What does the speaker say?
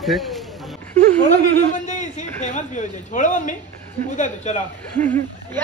ठीक। थोड़ा वीडियो बन जाए, इसी फेमस भी हो जाए। छोड़ो मम्मी, उधर तो चला।